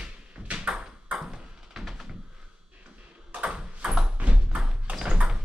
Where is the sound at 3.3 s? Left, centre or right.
Right.